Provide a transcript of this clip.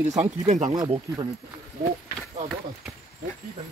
是啥欺骗人啦，无欺骗，无啊，无欺骗。